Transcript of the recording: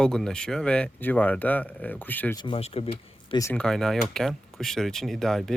Olgunlaşıyor ve civarda kuşlar için başka bir besin kaynağı yokken kuşlar için ideal bir